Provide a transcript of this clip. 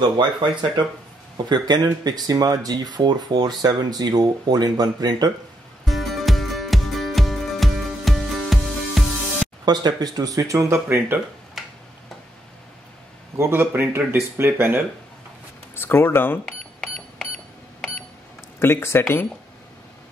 The Wi-Fi setup of your Canon Pixma G4470 all-in-one printer. First step is to switch on the printer. Go to the printer display panel, scroll down, click setting.